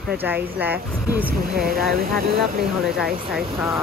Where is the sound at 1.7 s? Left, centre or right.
Right.